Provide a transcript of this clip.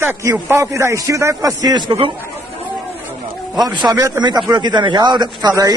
Tá aqui o palco da Estiva da Francisco, viu? Robson Almeida também tá por aqui também já, o deputado aí.